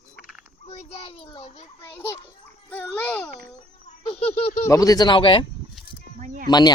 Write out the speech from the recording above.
बाबू, तिचं नाव काय आहे? मन्या.